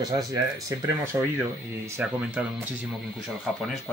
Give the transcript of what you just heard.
Cosas ya siempre hemos oído y se ha comentado muchísimo que incluso el japonés.